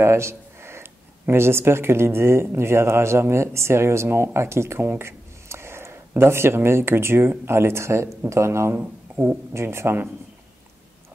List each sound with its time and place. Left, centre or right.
0.0 s speech: right